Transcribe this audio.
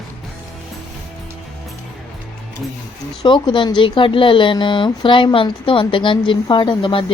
ಶೋಕುದೊಂಜಿ ಕಡ್ಲೆಲೆನ್ fry ಮಲ್ತುದು ಒಂತೆ ಗಂಜಿನ್ ಪಾಡೊಂದು ಮಧ್ಯಾಹ್ನ.